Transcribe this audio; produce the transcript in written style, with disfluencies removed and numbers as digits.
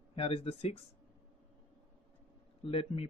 Here is the 6. Let me